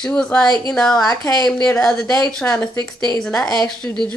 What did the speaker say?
She was like, you know, I came there the other day trying to fix things, and I asked you, did you